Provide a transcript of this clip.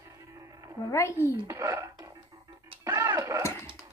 Right here.